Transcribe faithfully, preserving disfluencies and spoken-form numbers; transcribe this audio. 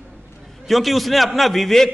क्योंकि उसने अपना विवेक।